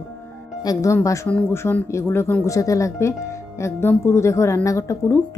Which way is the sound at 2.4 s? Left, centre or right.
Left.